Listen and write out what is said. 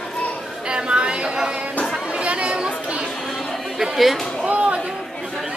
Ma mi sa che mi viene uno schifo. Perché? Oh, dopo.